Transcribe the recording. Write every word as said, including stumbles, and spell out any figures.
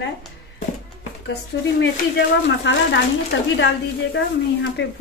कस्तूरी मेथी जब आप मसाला डालेंगे तभी डाल दीजिएगा। मैं यहाँ पे।